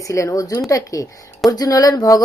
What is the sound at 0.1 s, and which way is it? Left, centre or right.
Speech, left.